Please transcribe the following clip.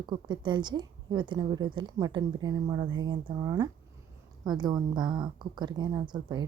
Cook with LG. ಇವತ್ತಿನ ವಿಡಿಯೋದಲ್ಲಿ mutton biryani ಮಾಡೋದು ಹೇಗೆ ಅಂತ ನೋಡೋಣ. ಮೊದಲು ಒಂದು ಕುಕ್ಕರ್ಗೆ ನಾನು ಸ್ವಲ್ಪ.